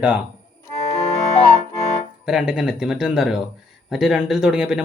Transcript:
കേട്ടോ. ഇപ്പം രണ്ടൊക്കെ എത്തി. മറ്റെന്താ അറിയോ, മറ്റേ രണ്ടിൽ തുടങ്ങിയാൽ പിന്നെ.